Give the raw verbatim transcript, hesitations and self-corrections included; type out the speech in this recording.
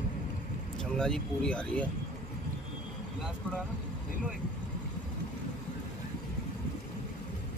जमुना जी पूरी आ रही है। गिलास पड़ा ना, ले लो एक।